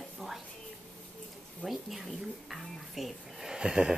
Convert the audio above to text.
Boy, right now you are my favorite.